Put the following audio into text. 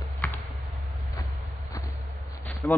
Det var